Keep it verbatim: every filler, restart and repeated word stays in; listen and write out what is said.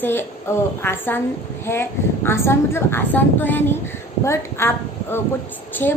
से आसान है। आसान मतलब आसान तो है नहीं, बट आप कुछ छः।